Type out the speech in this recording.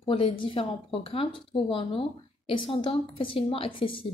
Pour les différents programmes se trouvent en haut et sont donc facilement accessibles.